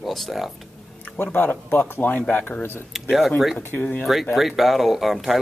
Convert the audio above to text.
Well staffed. What about a Buck linebacker? Is it Yeah, great battle.